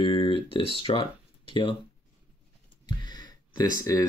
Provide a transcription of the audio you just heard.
This strut here. This is